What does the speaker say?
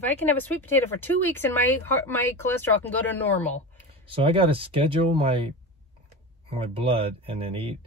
If I can have a sweet potato for 2 weeks and my cholesterol can go to normal. So I got to schedule my blood and then eat.